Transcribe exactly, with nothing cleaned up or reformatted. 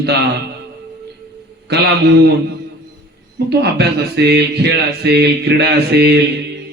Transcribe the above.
कलागुण, मग तो अभ्यास असेल, खेळ असेल, क्रीडा असेल.